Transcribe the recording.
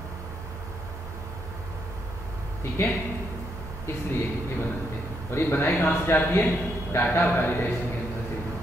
ठीक है, इसलिए ये बनाते हैं। और ये बनाई कहाँ से जाती है? डाटा वैलिडेशन के अंदर से।